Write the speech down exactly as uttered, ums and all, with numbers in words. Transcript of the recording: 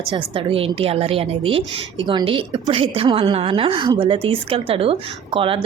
చేస్తాడు, ఏంటి అల్లరి అనేది. ఇగోండి, ఇప్పుడైతే వాళ్ళ నాన్న భలే తీసుకెళ్తాడు కాలర్.